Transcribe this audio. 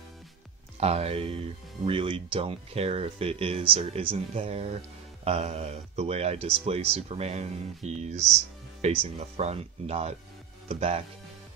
I really don't care if it is or isn't there. The way I display Superman, he's facing the front, not the back.